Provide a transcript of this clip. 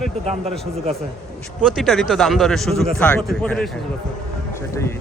একটু দাম দরের সুযোগ আছে। প্রতিটারই তো দাম দরের সুযোগ থাকবে। প্রতিটারই সুযোগ আছে। সেটাই।